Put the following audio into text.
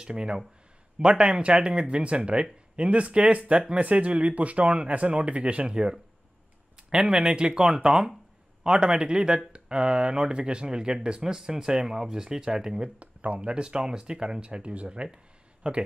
To me now, but I am chatting with Vincent, right? In this case, that message will be pushed on as a notification here. And when I click on Tom, automatically that notification will get dismissed, since I am obviously chatting with Tom. That is, Tom is the current chat user, right? Okay.